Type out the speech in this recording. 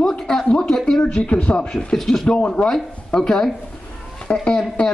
Look at energy consumption. It's just going right, okay? And